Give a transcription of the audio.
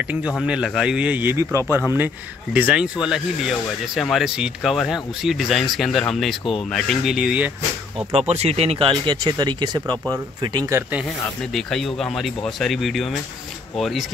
Matting जो हमने लगाई हुई है ये भी प्रॉपर हमने डिज़ाइंस वाला ही लिया हुआ है। जैसे हमारे सीट कवर हैं उसी डिज़ाइंस के अंदर हमने इसको मैटिंग भी ली हुई है और प्रॉपर सीटें निकाल के अच्छे तरीके से प्रॉपर फिटिंग करते हैं। आपने देखा ही होगा हमारी बहुत सारी वीडियो में। और इसकी।